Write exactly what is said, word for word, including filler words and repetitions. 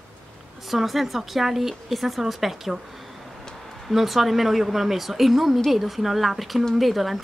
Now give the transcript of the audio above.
Sono senza occhiali e senza lo specchio. Non so nemmeno io come l'ho messo e non mi vedo fino a là perché non vedo.